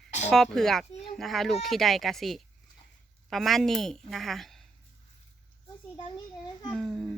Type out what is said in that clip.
คอเผือกนะคะ ลูกที่ใดกะสิ ประมาณนี้นะคะ สีดำนี่นะครับ